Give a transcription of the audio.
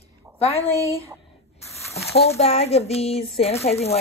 Finally, a whole bag of these sanitizing wipes.